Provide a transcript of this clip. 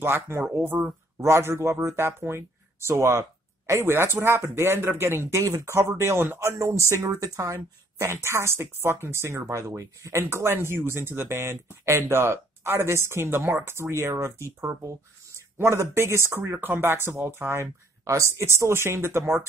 Blackmore over Roger Glover at that point. So, anyway, that's what happened. They ended up getting David Coverdale, an unknown singer at the time. Fantastic fucking singer, by the way. And Glenn Hughes into the band. And out of this came the Mark III era of Deep Purple. One of the biggest career comebacks of all time. It's still a shame that the Mark